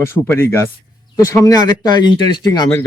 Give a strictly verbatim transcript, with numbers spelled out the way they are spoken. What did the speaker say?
সুপারি গাছ। তো সামনে আরেকটা ইন্টারেস্টিং আমের।